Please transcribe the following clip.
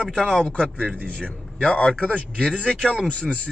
Bir tane avukat ver diyeceğim. Ya arkadaş, geri zekalı mısınız siz?